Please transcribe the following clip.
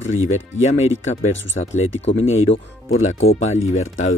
River y América versus Atlético Mineiro por la Copa Libertadores.